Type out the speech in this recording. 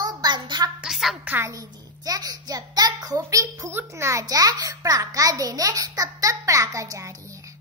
बंधा कसम खा लीजिए, जब तक खोपड़ी फूट ना जाए पड़ाका देने, तब तक पड़ाका जारी है।